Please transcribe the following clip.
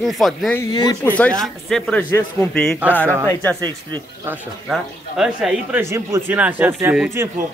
Cum faci? E pus aici. Se prăjesc un pic, da, arată aici să explic. Așa. Da? Așa, îi prăjim puțin așa, să ia puțin foc.